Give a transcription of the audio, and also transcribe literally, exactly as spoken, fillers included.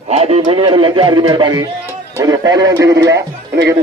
हाजी मुनवर लंजार जी मेहरबानी। मुंहिंजो पहलवान थी गुज़रियो आहे, हुनखे।